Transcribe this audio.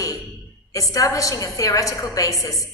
Establishing a theoretical basis.